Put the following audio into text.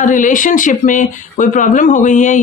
Relationship में कोई problem हो गई है।